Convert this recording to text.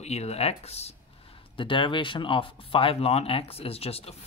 E to the x. The derivation of 5 ln x is just